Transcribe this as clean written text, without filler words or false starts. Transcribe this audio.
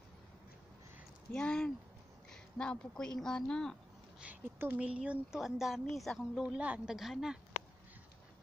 Yan. Naa po ko ing ana. Ito, milyon to. Ang dami sa akong lola. Ang daghana.